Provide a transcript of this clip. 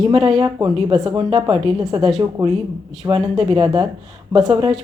भीमराया कोंडी, बसगोंडा पाटील, सदाशिव कोळी, शिवानंद बिरादार, बसवराज.